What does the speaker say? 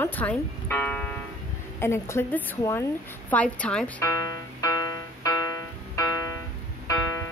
One time, and then click this one 5 times.